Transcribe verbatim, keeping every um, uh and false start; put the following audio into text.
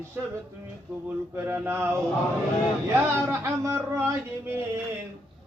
হিসেবে তুমি কবুল করে নাও ইয়া আরহামার রাহিমিন।